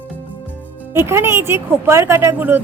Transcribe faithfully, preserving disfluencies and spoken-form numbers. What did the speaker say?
এখানে এই যে খোপার কাটাগুলো।